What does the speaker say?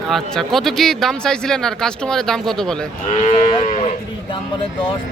আচ্ছা, কত কি দাম চাইছিলেন আর কাস্টমারের দাম কত বলে? 35 দাম বলে 10।